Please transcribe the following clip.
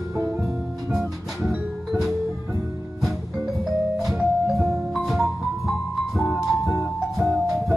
(no speech)